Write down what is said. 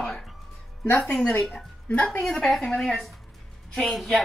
Nothing in the bathroom really has changed yet.